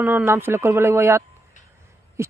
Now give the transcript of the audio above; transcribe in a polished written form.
নাম চিলেক্ট কৰিব লাগিব ইয়াত।